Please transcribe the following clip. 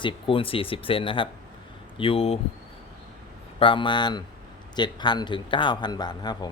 10คูณ40 เซนนะครับ อยู่ ประมาณ 7,000 ถึง 9,000 บาทนะครับผม